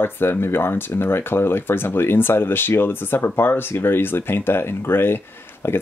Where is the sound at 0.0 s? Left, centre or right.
Left.